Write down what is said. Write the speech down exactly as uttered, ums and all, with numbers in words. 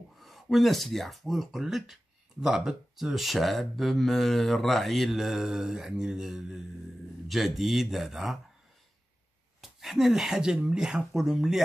والناس اللي يعرفوه يقول لك ضابط شاب الراعي يعني الجديد هذا. إحنا الحاجة المليحه نقولوا مليح.